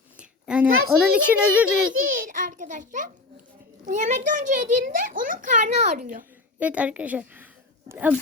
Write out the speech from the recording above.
Yani onun için özür dileriz. Değil arkadaşlar. Yemekten önce yediğinde onun karnı ağrıyor. Evet arkadaşlar.